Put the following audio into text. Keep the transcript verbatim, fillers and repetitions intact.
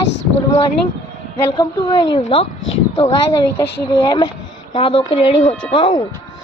Good morning, welcome to my new vlog. तो guys अभी का सीन है, मैं नहा धो के रेडी हो चुका हूँ।